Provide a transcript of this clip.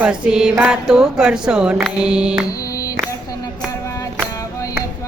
પછી વાતો કરશો નહીં. દર્શન કરવા જાવ અથવા.